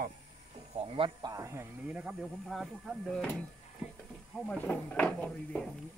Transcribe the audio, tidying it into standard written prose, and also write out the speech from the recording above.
ของวัดป่าแห่งนี้นะครับ เดี๋ยวผมพาทุกท่านเดิน เข้ามาชมนะบริเวณนี้